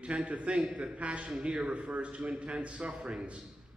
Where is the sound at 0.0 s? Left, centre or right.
Right.